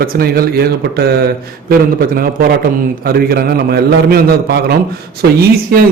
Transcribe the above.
பிரச்சனைகள், ஏகப்பட்ட பேர் வந்து பார்த்தீங்கன்னா போராட்டம் அறிவிக்கிறாங்க. நம்ம எல்லாருமே வந்து அதை பார்க்குறோம். ஸோ ஈஸியாக.